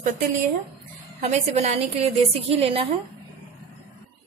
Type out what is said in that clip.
पत्ते लिए हैं। हमें इसे बनाने के लिए देसी घी लेना है।